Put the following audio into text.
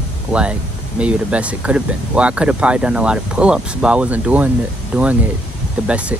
like maybe the best it could have been. Well, I could have probably done a lot of pull-ups, but I wasn't doing it the best.